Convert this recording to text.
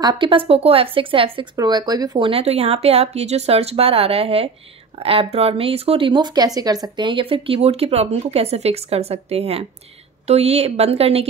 आपके पास Poco F6 F6 Pro है, कोई भी फ़ोन है, तो यहाँ पे आप ये जो सर्च बार आ रहा है ऐप ड्रॉर में, इसको रिमूव कैसे कर सकते हैं या फिर कीबोर्ड की प्रॉब्लम को कैसे फिक्स कर सकते हैं। तो ये बंद करने के